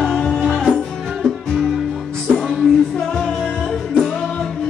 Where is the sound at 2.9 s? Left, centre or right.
Centre.